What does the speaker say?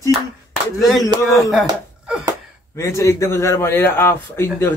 Lekker. Mense, ek dink ons gaan maar net af eindig.